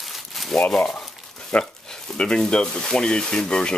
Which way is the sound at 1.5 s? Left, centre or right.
Left.